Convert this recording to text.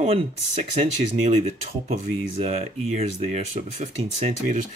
On 6 inches nearly the top of his ears there, so about 15 centimeters.